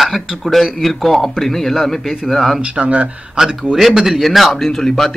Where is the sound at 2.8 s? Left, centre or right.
Right.